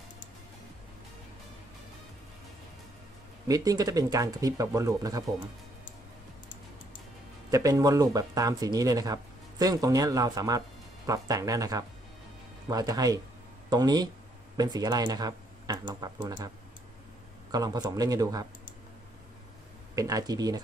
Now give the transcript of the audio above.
Breathing ก็จะเป็นการกระพริบแบบวนลูปนะครับผม จะเป็นวนลูปแบบตามสีนี้เลยนะครับ ซึ่งตรงนี้เราสามารถปรับแต่งได้นะครับ ว่าจะให้ตรงนี้เป็นสีอะไรนะครับ อ่ะลองปรับดูนะครับ ก็ลองผสมเล่นกันดูครับ เป็น RGB นะ